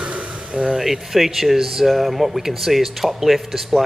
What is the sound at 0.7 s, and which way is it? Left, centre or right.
Speech, centre.